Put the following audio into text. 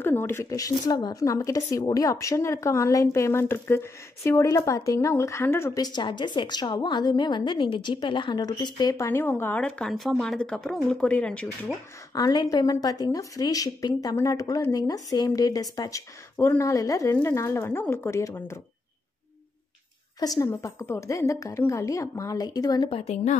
நோட்டிஃபிகேஷன்ஸில் வரும். நம்மக்கிட்ட COD option இருக்குது, ஆன்லைன் பேமெண்ட் இருக்குது. சிஓடியில் பார்த்தீங்கன்னா உங்களுக்கு 100 rupees charges extra ஆகும். அதுவுமே வந்து நீங்கள் ஜிபேயில் 100 ருபீஸ் பே பண்ணி உங்கள் ஆர்டர் கன்ஃபார்ம் ஆனதுக்கப்புறம் உங்களுக்கு கொரியர் அனுப்பிச்சி விட்டுருவோம். ஆன்லைன் பேமெண்ட் பார்த்தீங்கன்னா ஃப்ரீ ஷிப்பிங். தமிழ்நாட்டுக்குள்ளே இருந்தீங்கன்னா same day dispatch. ஒரு நாள் இல்லை 2 நாளில் வந்து உங்களுக்கு கொரியர் வந்துடும். ஃபஸ்ட் நம்ம பார்க்க போகிறது இந்த கருங்காலி மாலை. இது வந்து பார்த்திங்கன்னா